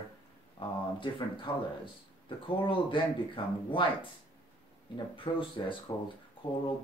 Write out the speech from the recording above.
different colors. The coral then become white in a process called coral.